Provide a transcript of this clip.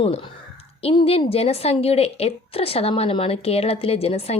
3. Indian ജനസംഖ്യയുടെ എത്ര ശതമാനമാണ് കേരളത്തിലെ ജനസംഖ്യ?